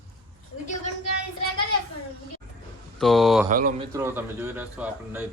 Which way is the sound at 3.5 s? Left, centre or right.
Right.